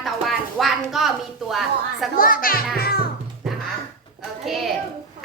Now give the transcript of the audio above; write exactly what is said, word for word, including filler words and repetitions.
ตะวันวันก็มีตัวสะกดข้างหน้า นะคะโอเค